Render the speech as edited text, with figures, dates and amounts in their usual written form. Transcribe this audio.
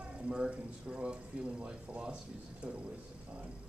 Americans grow up feeling like philosophy is a total waste of time.